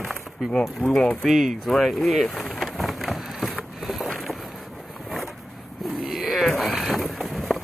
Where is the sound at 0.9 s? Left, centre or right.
Centre.